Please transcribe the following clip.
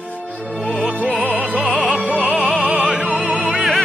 Що то запалює.